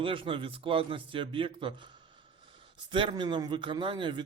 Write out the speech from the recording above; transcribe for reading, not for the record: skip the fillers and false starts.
Залежно від складності об'єкта з терміном виконання від.